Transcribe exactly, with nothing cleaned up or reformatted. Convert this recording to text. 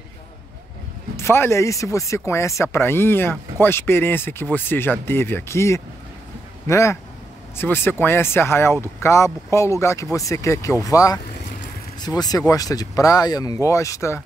Fale aí se você conhece a prainha, qual a experiência que você já teve aqui, né? Se você conhece Arraial do Cabo, qual lugar que você quer que eu vá. Se você gosta de praia, não gosta.